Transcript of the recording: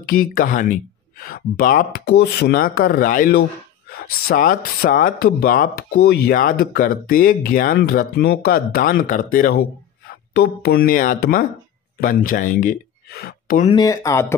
की कहानी बाप को सुनाकर राय लो, साथ साथ बाप को याद करते ज्ञान रत्नों का दान करते रहो तो पुण्य आत्मा बन जाएंगे। पुण्य आत्मा।